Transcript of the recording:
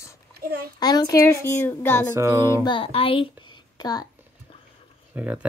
I don't care if you got a B, but I got.